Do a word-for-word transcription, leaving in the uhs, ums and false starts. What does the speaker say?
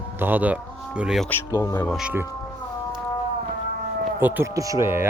Daha da böyle yakışıklı olmaya başlıyor. Oturttur şuraya ya.